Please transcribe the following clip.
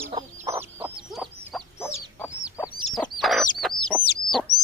(no speech)